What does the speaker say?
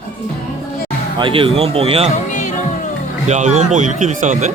아, 이게 응원봉이야? 야, 응원봉 이렇게 비싸는데?